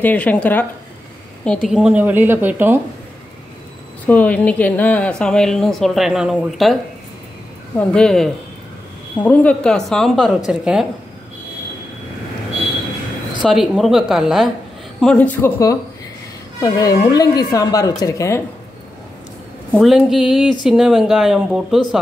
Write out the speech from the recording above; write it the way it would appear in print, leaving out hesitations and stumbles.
ஜெயசங்கரா. நேற்றுக்கு கொஞ்சம் வெளியில் போயிட்டோம். ஸோ இன்றைக்கி என்ன சமையல்னு சொல்கிறேன் நான் உங்கள்கிட்ட. வந்து முருங்கைக்காய் சாம்பார் வச்சுருக்கேன். சாரி, முருங்கைக்காய் இல்லை, மன்னிச்சுக்கோங்க, அது முள்ளங்கி சாம்பார் வச்சுருக்கேன். முள்ளங்கி சின்ன வெங்காயம் போட்டு.